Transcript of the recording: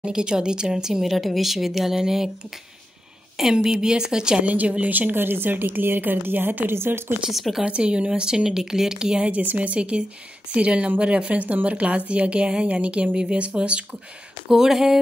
यानी कि चौधरी चरण सिंह मेरठ विश्वविद्यालय ने MBBS का चैलेंज एवोल्यूशन का रिजल्ट डिक्लेयर कर दिया है। तो रिजल्ट कुछ इस प्रकार से यूनिवर्सिटी ने डिक्लेयर किया है, जिसमें से कि serial number, reference number, class दिया गया है, यानी कि MBBS first code है।